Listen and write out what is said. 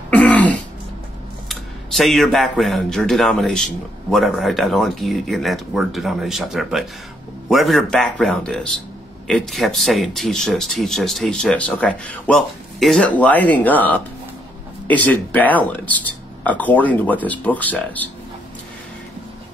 Say your background, your denomination, whatever. I don't like you getting that word denomination out there, but whatever your background is, it kept saying, teach this, teach this, teach this. Okay, well, is it lining up? Is it balanced according to what this book says?